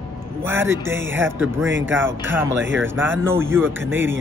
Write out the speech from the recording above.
Why did they have to bring out Kamala Harris? Now, I know you're a Canadian.